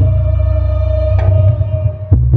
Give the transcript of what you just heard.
(no speech)